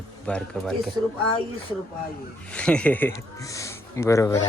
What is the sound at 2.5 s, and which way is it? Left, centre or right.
Speech, centre.